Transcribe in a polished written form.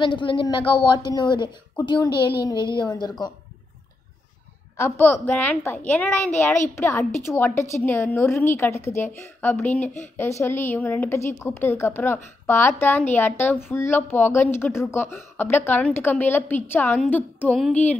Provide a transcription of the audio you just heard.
அதுக்குள்ளேருந்து மெகாவாட்டுன்னு ஒரு குட்டியூண்டு ஏலியன் வெளியில் வந்திருக்கும். அப்போது கிராண்ட்பா என்னடா இந்த இடம் இப்படி அடித்து உடச்சி நொறுங்கி கிடக்குது அப்படின்னு சொல்லி இவங்க ரெண்டு பேர்த்தையும் கூப்பிட்டதுக்கப்புறம் பார்த்தா அந்த இடம் ஃபுல்லாக புகஞ்சிக்கிட்டு இருக்கும். அப்படியே கரண்ட்டு கம்பியெல்லாம் பிச்சு அந்து தொங்கி.